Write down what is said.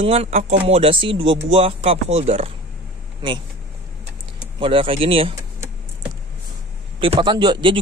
Dengan akomodasi dua buah cup holder. Nih, model kayak gini ya. Lipatan dia.